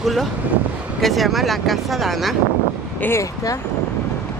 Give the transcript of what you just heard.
Que se llama La Casa Dana. Es esta.